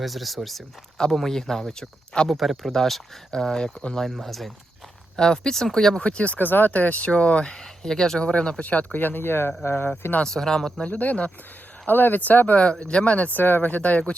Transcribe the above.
З ресурсів, або моїх навичок, або перепродаж як онлайн-магазин. В підсумку я би хотів сказати, що, як я вже говорив на початку, я не є фінансово грамотна людина, але від себе для мене це виглядає як